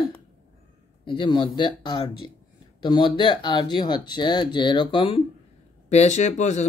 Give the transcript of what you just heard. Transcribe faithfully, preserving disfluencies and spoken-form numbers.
এই যে মধ্যে আরজি। তো মধ্যে আরজি হচ্ছে যে এরকম পেশের পর।